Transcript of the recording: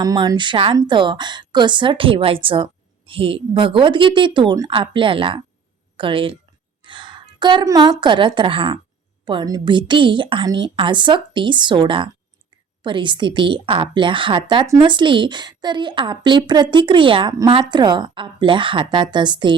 मन शांत कसं ठेवायचं हे भगवद्गीतेतून आपल्याला कळेल. कर्म करत राहा, पण भीती आणि आसक्ती सोडा. परिस्थिती आपल्या हातात नसली तरी आपली प्रतिक्रिया मात्र आपल्या हातात असते.